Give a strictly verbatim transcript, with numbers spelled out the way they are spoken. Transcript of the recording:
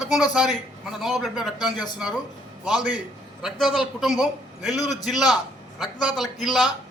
పదకొండోసారి మన Noah blood bank రక్తదానం చేస్తున్నారు. వాళ్ళది రక్తదాతల కుటుంబం, నెల్లూరు జిల్లా రక్తదాతల కిల్లా.